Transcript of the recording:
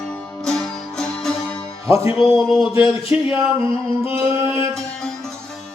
Hatipoğlu der ki yandı.